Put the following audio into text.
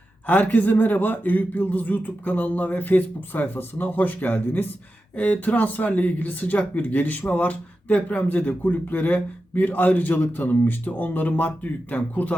Herkese merhaba. Eyüp Yıldız YouTube kanalına ve Facebook sayfasına hoş geldiniz. Transferle ilgili sıcak bir gelişme var. Depremzede kulüplere bir ayrıcalık tanınmıştı. Onları maddi yükten kurtar.